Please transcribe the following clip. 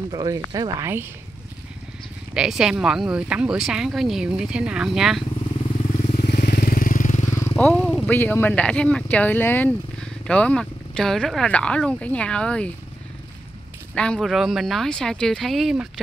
Rồi tới bãi để xem mọi người tắm buổi sáng có nhiều như thế nào nha. Ô, bây giờ mình đã thấy mặt trời lên. Trời ơi, mặt trời rất là đỏ luôn cả nhà ơi. Đang vừa rồi mình nói sao chưa thấy mặt trời.